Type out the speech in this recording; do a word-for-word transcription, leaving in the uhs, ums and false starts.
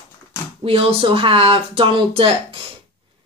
We also have Donald Duck.